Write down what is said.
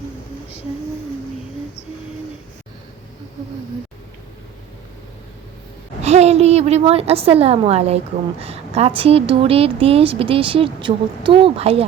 Hello everyone, আসসালামু আলাইকুম। কাছে দূরের দেশ বিদেশের যত ভাইয়া।